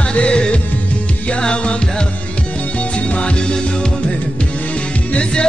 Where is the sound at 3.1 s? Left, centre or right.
Left.